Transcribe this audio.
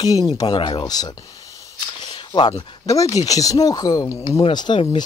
ей не понравился. Ладно, давайте чеснок мы оставим вместо.